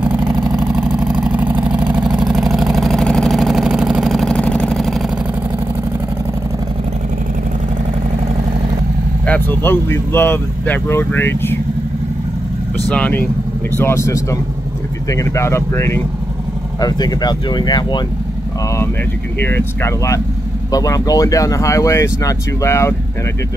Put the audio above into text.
Absolutely love that Road Rage Bassani exhaust system. If you're thinking about upgrading, I would think about doing that one. As you can hear, it's got a lot. But when I'm going down the highway, it's not too loud. And I did the